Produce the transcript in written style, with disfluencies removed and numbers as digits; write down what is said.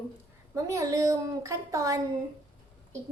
มะเหมี่ยวลืมขั้นตอน อีก